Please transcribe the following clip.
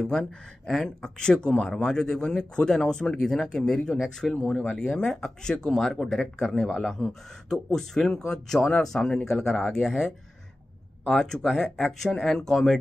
Devgan and Akshay Kumar. वहाँ जो देवगन ने खुद अनाउंसमेंट की थी ना कि मेरी जो नेक्स्ट फिल्म होने वाली है मैं अक्षय कुमार को डायरेक्ट करने वाला हूँ, तो उस फिल्म का जॉनर सामने निकल कर आ गया है, आ चुका है action and comedy.